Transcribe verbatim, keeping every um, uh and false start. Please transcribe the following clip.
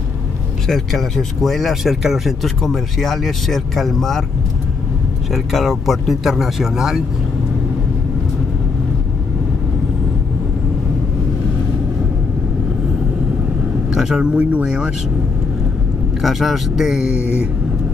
Cerca a las escuelas, cerca a los centros comerciales, cerca al mar, cerca al aeropuerto internacional. Casas muy nuevas, casas de